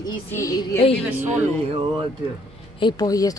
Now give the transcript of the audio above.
Y si él vive solo. Ey, pues, ¿y esto?